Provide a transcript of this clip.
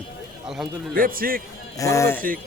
আলহামদুলিল্লাহ। ব্যবসায়িক।